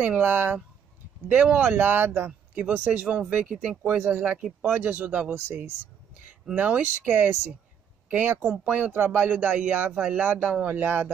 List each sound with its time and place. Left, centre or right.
0.0 s speech: right
1.3 s speech: right
1.8 s speech: right; by 3.7 s centre
3.8 s speech: right
6.5 s speech: right